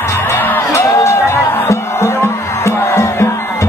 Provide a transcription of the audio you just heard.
指示に従い、